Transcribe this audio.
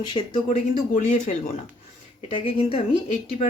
সেদ্ধ করে কিন্তু গলিয়ে ফেলবো না, এটাকে কিন্তু আমি 80%